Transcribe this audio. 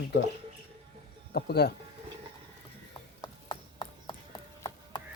Kapé ka.